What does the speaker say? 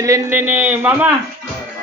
Linlin ni Mama.